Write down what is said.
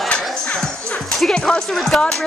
To get closer with God, really?